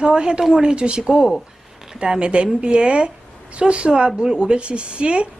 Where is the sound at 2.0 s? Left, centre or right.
Right.